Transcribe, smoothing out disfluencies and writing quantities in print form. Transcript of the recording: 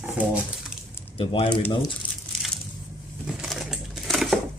For the wire remote.